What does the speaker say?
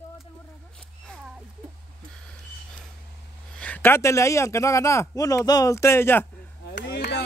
Cántele ahí, aunque no haga nada. 1, 2, 3, ya.